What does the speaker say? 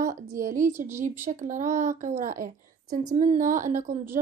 ديالي تتجي بشكل راقي ورائع. تنتمنى انكم.